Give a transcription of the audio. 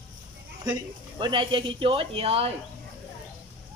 Bữa nay chơi khi chúa chị ơi.